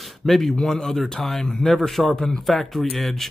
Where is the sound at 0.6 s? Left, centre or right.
Centre.